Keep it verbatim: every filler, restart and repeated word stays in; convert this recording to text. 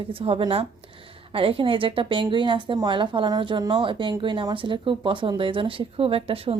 কিছু হবে না। আর এখানে এই যে একটা পেঙ্গুইন আছে ময়লা ফালানোর জন্য, এই পেঙ্গুইন আমার ছেলের খুব পছন্দ, এই জন্য সে খুব একটা সুন্দর।